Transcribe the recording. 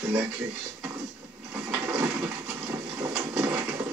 In that case.